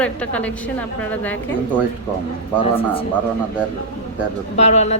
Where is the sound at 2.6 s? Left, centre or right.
Centre.